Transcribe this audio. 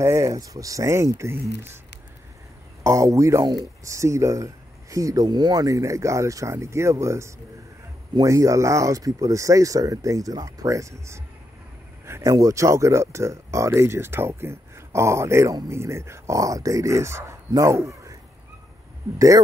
Past for saying things, or we don't see the heed the warning that God is trying to give us when he allows people to say certain things in our presence. And we'll chalk it up to, oh, they just talking. Oh, they don't mean it. Oh, they this. No. They're